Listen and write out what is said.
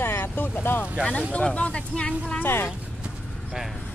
ចាទូចម្ដង អាហ្នឹងទូចបងតែឆ្ងាញ់ខ្លាំង ចា បាទ។